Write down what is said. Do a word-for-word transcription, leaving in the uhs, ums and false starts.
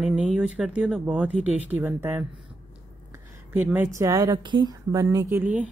नहीं यूज करती हूँ, तो बहुत ही टेस्टी बनता है। फिर मैं चाय रखी बनने के लिए।